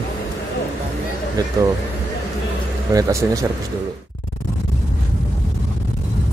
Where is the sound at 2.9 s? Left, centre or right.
Centre.